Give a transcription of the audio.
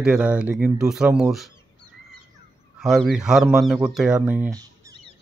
दे रहा है, लेकिन दूसरा मोर अभी हार मानने को तैयार नहीं है।